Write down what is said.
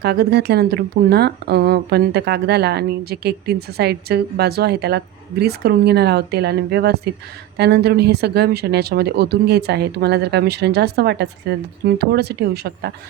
कागद घातल्यानंतर पुन्हा आपण त्या कागदाला आणि जे केक टिनचं साईडचं बाजू आहे त्याला ग्रीस करून घेणार आहोत तेलाने व्यवस्थित. त्यानंतर हे सगळं मिश्रण याच्यामध्ये ओतून घ्यायचं आहे. तुम्हाला जर का मिश्रण जास्त वाटत असेल तर तुम्ही थोडंसं ठेवू शकता.